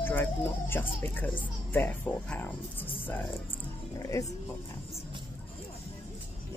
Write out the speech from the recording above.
Wardrobe, not just because they're £4. So there it is, £4.